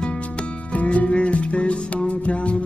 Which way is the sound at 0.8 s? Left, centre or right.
Left.